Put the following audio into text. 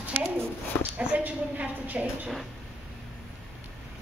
Pay you. I bet you wouldn't have to change it.